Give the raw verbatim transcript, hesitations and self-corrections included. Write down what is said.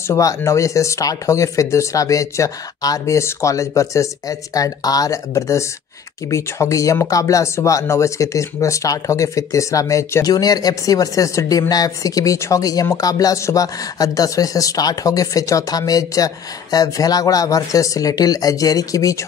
सुबह नौ बजे से स्टार्ट होगी। फिर दूसरा match R B S college versus H and R brothers के बीच होगी। यह मुकाबला सुबह नौ बज के तीस मिनट में स्टार्ट होगी। फिर तीसरा match junior F C versus Dimna F C के बीच होगी। यह मुकाबला सुबह दस बजे से स्टार्ट होगी। फिर चौथा match Bhelaguda versus little Jerry के बीच।